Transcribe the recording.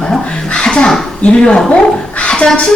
가장 인류하고 가장